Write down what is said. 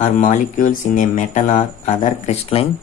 Or molecules in a metal or other crystalline.